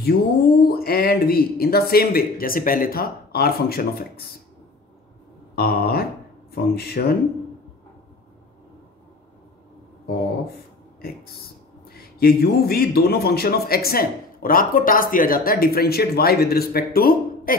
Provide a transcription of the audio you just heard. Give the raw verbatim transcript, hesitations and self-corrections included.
U and v in the same way जैसे पहले था are function of x, are function of x. ये u v दोनों function of x हैं और आपको टास्क दिया जाता है differentiate y with respect to x.